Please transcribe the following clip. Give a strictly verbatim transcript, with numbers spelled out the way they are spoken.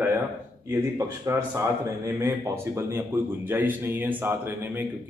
आया कि यदि पक्षकार साथ रहने में पॉसिबल नहीं है, कोई गुंजाइश नहीं है साथ रहने में, क्योंकि।